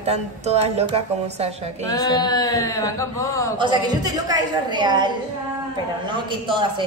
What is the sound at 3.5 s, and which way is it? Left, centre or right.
A woman's voice, centre.